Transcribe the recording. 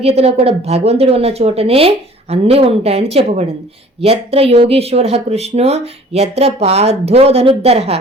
భగవద్గీతలో కూడా భగవంతుడు ఉన్న చోటనే అన్నీ ఉంటాయని చెప్పబడింది. ఎత్ర యోగీశ్వర కృష్ణో ఎత్ర పార్థో ధనుర్ధర.